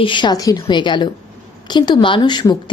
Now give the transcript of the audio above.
স্বাধীন হয়ে গেল, কিন্তু মানুষ মুক্তি।